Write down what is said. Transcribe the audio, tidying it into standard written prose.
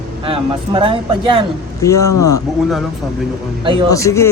Ah, mas marami pa dyan. Kaya nga. Buo na lang sabi nyo kanina. Ayun. O sige.